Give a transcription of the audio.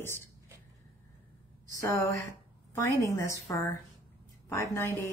So finding this for $5.90.